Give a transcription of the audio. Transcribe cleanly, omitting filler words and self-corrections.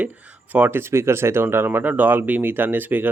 40 speakers అయితే ఉంటారనమాట. Dolby మిగతా అన్ని స్పీకర్స్.